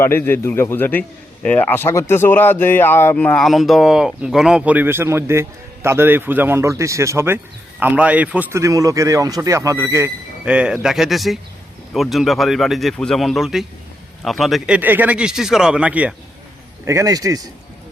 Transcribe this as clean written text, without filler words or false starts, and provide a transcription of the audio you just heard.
বাড়ির যে দুর্গাপূজাটি আশা করতেছে ওরা যে আনন্দ গণ পরিবেশের মধ্যে তাদের এই পূজা মণ্ডলটি শেষ হবে। আমরা এই প্রস্তুতিমূলকের এই অংশটি আপনাদেরকে দেখাইতেছি। অর্জুন ব্যাপারীর বাড়ির যে পূজা মণ্ডলটি আপনাদের এখানে কি স্টিচ করা হবে নাকি? এখানে স্টিচ।